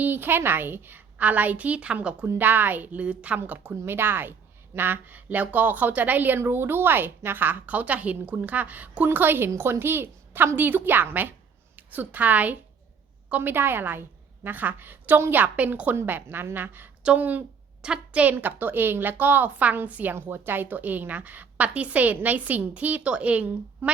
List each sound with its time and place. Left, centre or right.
0.0 s a woman's voice: right
2.2 s a woman's voice: right